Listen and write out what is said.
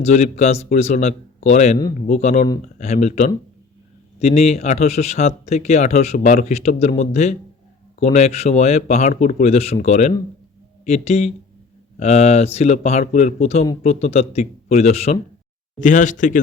জরিপ কাজ পরিচালনা করেন বুকানন হ্যামিল্টন। তিনি 1807 থেকে 1812 খ্রিস্টাব্দের মধ্যে কোনো এক সময়ে পাহাড়পুর পরিদর্শন করেন। এটি ছিল পাহাড়পুরের প্রথম প্রত্নতাত্ত্বিক পরিদর্শন। ইতিহাস থেকে।